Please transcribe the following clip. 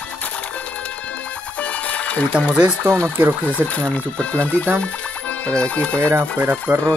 Evitamos esto, no quiero que se acerquen a mi super plantita. Fuera de aquí, fuera, fuera perros.